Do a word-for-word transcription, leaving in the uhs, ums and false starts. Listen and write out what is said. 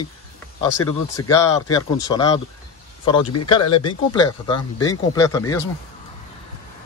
Acendedor de cigarro, tem ar-condicionado, farol de milha. Cara, ela é bem completa, tá? Bem completa mesmo.